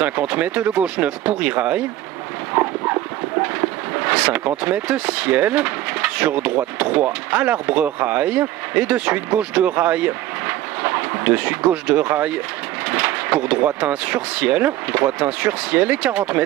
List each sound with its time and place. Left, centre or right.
0.0 s speech: right
2.5 s a sound: right
4.1 s speech: right